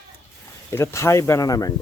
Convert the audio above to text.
এটা থাই banana mango.